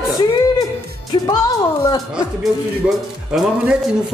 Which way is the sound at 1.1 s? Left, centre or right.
Centre.